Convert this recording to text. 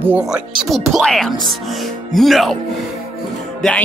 War or evil plans. No! That